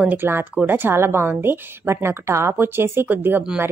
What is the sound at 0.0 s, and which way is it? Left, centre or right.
Speech, right.